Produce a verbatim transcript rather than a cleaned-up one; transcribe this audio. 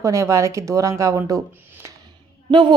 వారికి దూరంగా ఉండు. నువ్వు.